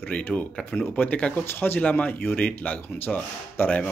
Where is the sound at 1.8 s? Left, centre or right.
Left.